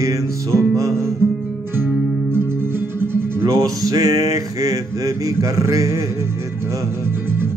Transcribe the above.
Pienso más los ejes de mi carreta.